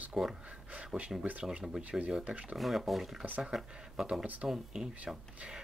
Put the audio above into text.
Скоро, очень быстро нужно будет все сделать. Так что, ну, я положу только сахар, потом редстоун и все.